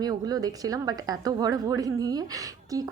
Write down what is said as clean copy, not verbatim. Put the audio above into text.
আমি ওগুলো দেখছিলাম, বাট এত বড় বড়ি নিয়ে কী।